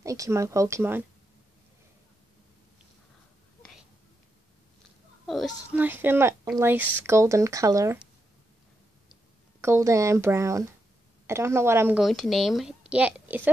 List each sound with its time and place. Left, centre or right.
0.0 s a woman's voice: centre
5.2 s a woman's voice: centre
9.6 s a woman's voice: centre